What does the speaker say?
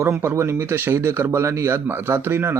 મોહરમ પર્વ નિમિત્તે શહીદે કરબલાની યાદમાં રાત્રિના.